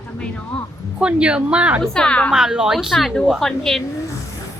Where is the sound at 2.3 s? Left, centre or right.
Centre.